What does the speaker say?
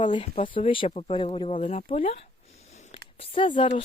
Пасовища попереворювали на поля. Все заросло.